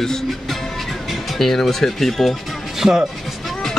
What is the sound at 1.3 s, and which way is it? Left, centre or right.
Speech, centre.